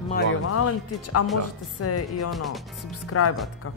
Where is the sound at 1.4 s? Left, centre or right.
Left.